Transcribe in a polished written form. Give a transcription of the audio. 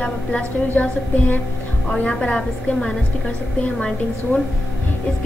आप प्लस पे भी जा सकते हैं और यहाँ पर आप इसके माइनस भी कर सकते हैं, माइनिंग सून। इसके।